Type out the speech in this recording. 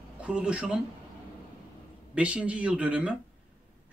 Kuruluşunun 5. yıl dönümü.